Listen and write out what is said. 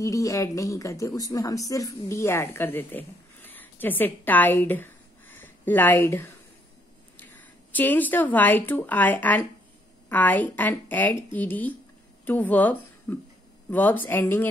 ED add नहीं करते, उसमें हम सिर्फ डी ऐड कर देते हैं, जैसे tied, lied. Change the Y to I and add ED to verbs ending.